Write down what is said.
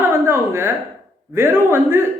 வந்து அவங்க வெறும் வந்து